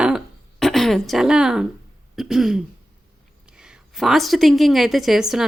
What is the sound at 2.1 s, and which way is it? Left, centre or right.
Throat clearing, centre.